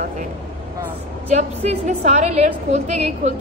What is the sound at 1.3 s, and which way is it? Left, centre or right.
A woman's voice, right.